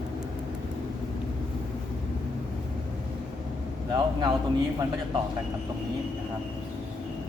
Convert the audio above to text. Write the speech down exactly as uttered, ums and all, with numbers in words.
แล้วเงาตรงนี้มันก็จะต่อกันกับตรงนี้นะครับ